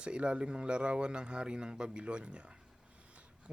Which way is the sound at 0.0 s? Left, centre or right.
Right.